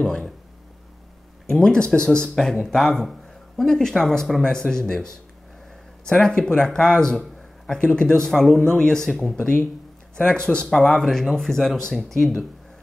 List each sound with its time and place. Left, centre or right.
0.0 s a man's voice: centre
1.5 s a man's voice: centre
11.0 s a man's voice: centre